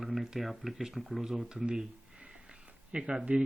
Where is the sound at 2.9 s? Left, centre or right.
Right.